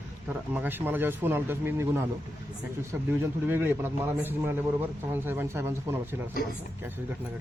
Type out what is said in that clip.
तर मगाशी मला ज्यावेळेस फोन आला त्यावेळेस मी निघून आलो. ॲक्च्युली सब डिव्हिजन थोडी वेगळी आहे, पण आता मला मेसेज मिळाल्याबरोबर चव्हाण साहेब आणि साहेबांचा फोन आला, शेलार साहेबांचा, की अशी घटना घडली.